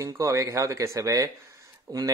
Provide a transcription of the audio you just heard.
Había quejado de que se ve un